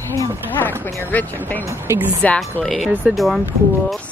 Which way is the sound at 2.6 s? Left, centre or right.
Centre.